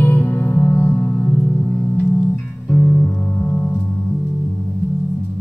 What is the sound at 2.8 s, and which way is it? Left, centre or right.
Music, centre.